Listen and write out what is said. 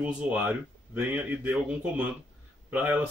O usuário venha e dê algum comando para ela.